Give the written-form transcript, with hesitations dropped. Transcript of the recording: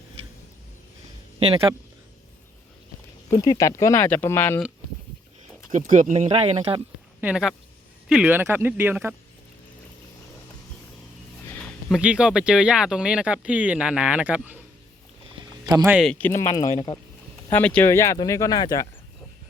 นี่นะครับ พื้นที่ตัดก็น่าจะประมาณ เกือบเกือบ1 ไร่นะครับนี่นะครับ ที่เหลือนะครับ นิดเดียวนะครับ เมื่อกี้ก็ไปเจอหญ้าตรงนี้นะครับ ที่หนาๆนะครับ ทำให้กินน้ำมันหน่อยนะครับ ถ้าไม่เจอหญ้าตรงนี้ก็น่าจะ